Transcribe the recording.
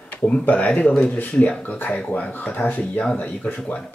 我们本来这个位置是两个开关，和它是一样的，一个是管。